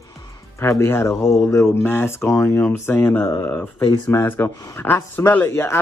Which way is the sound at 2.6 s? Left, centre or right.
Left.